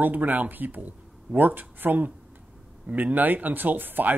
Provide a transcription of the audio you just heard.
World-renowned people worked from midnight until 5